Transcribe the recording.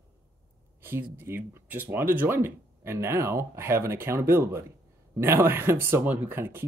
He just wanted to join me. And now I have an accountability buddy. Now I have someone who kind of keeps